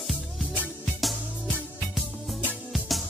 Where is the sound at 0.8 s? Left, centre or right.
Centre.